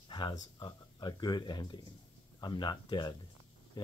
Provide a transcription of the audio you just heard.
has a good ending. I'm not dead.